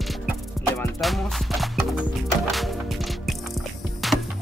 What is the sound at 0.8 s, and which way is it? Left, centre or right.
Speech, centre.